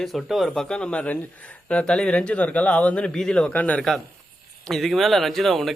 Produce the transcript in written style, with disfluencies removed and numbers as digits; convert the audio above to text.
சொல்லிட்டு ஒரு பக்கம் நம்ம தலைவி ரஞ்சிதம் இருக்கல, அவ வந்து பீதியில் உக்காந்து இருக்கா. இதுக்கு மேலே ரஞ்சிதா உனக்கு.